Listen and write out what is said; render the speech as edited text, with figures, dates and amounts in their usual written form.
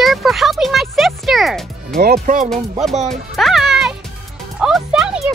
Sir, for helping my sister. No problem. Bye-bye. Bye. Oh, Sally, your